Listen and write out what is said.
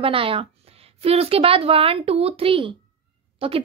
बनाया। फिर उसके बाद 1 2 3, तो कितने